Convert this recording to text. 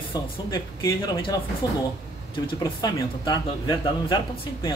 Samsung é porque geralmente ela funcionou. Tipo de processamento, tá? Dando 0.50.